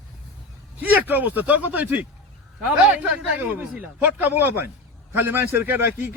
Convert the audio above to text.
কি একটা অবস্থা, তোর কথাই ঠিক। হ্যাঁ ভাই, এই লেগে তো আগেই কইছিলাম। ফটকা বলা পাই খালি মানুষের কেডা কি।